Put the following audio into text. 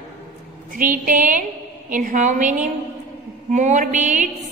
3 10. And how many more beads?